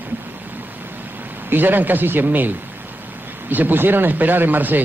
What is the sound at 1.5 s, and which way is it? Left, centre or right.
Speech, right.